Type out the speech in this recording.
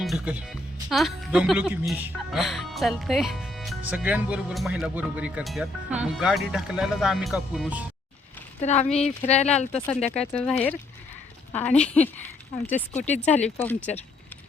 ढकल. हा? दमलो की मी, हा? चालतंय. सगळ्यांबरोबर महिला बरोबरी करतात. मग गाडी ढकलायलाच आम्ही का पुरुष? तर आम्ही फिरायला आलतो संध्याकाळचं बाहेर आणि आमची स्कूटीच झाली पंक्चर.